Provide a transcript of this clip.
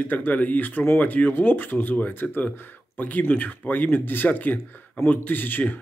И так далее, и штурмовать ее в лоб, что называется, это погибнут десятки, а может тысячи.